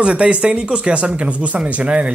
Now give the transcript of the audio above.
Los detalles técnicos que ya saben que nos gusta mencionar en el